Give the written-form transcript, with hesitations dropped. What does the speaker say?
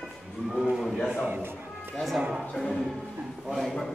Nzvimbo ndeyasabhuku. Yasabhuku. Alright.